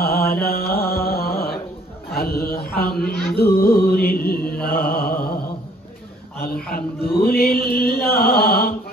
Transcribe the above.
আলহামদুলিল্লাহ, আলহামদুলিল্লাহ।